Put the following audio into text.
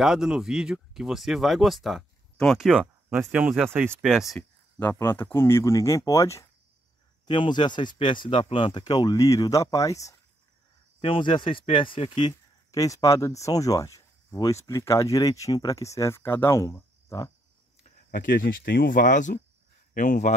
No vídeo que você vai gostar. Então aqui, ó, nós temos essa espécie da planta Comigo Ninguém Pode. Temos essa espécie da planta que é o Lírio da Paz. Temos essa espécie aqui que é a Espada de São Jorge. Vou explicar direitinho para que serve cada uma, tá? Aqui a gente tem o vaso, é um vaso.